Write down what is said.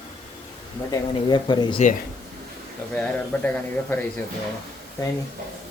બટાકાની વેફર છે. તો ભાઈ હારે બટાકાની વેફર છે, તો કંઈ નહીં.